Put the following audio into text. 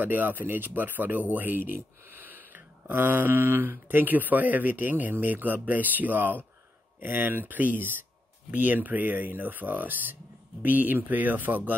For the orphanage, but for the whole Haiti. Thank you for everything, and may God bless you all. And please be in prayer, you know, for us. Be in prayer for God.